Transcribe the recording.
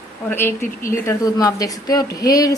और 1 लीटर दूध में आप देख सकते हो ढेर।